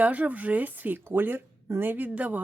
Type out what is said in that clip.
Пряжа вже свій колір не віддавала.